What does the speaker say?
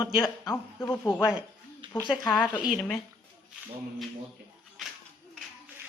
ดเยอะ เอ้า คือบ่ผูกไว้ ผูกใส่ขาเก้าอี้ได้ไหม บ่ มันมีมดอยู่